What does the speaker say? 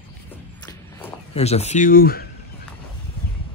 There's a few